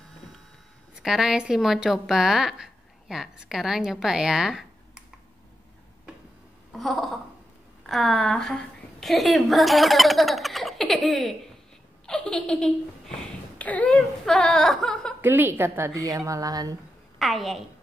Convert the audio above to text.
Sekarang Ashley mau coba. Ya, sekarang nyoba ya. Oh, ah, kriebel. Kriebel. Geli kata dia malahan. Ayai.